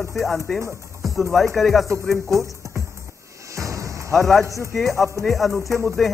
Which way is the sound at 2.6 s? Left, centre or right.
Right.